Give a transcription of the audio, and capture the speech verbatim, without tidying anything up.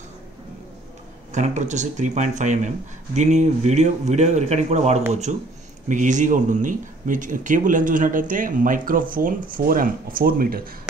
Connector వచ్చేసి three point five MM. దీన్ని video video recording కూడా వాడుకోవచ్చు, మీకు ఈజీగా ఉంటుంది. మీ కేబుల్ లెంత్ చూసినట్టయితే microphone four M four meter.